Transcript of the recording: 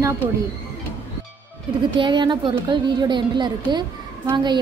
பொடி. இதுக்கு தேவையான பொருட்கள் வீடியோட எண்டில் இருக்குது. வாங்க.